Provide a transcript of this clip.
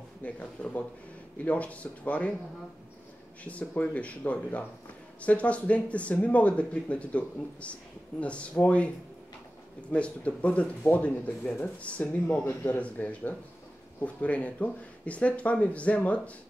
Не както работи. Или още се товари, ще се появи, ще дойде, да. След това студентите сами могат да кликнат на свой, вместо да бъдат водени да гледат, сами могат да разглеждат повторението. И след това ми вземат.